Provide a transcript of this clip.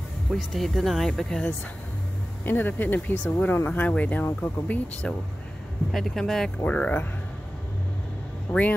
We stayed the night because ended up hitting a piece of wood on the highway down on Cocoa Beach, so I had to come back, order a